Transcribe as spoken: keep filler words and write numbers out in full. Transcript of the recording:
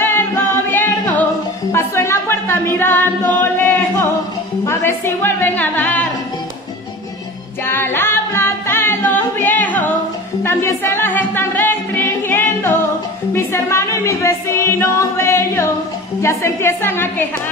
El gobierno pasó en la puerta mirando lejos, a ver si vuelven a dar. Ya la plata de los viejos también se las están restringiendo. Mis hermanos y mis vecinos bellos ya se empiezan a quejar.